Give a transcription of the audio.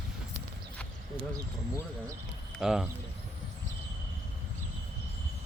ఈరోజు 3 కదా.